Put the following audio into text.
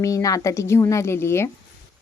मी ना आता ती घेऊन आलेली आहे.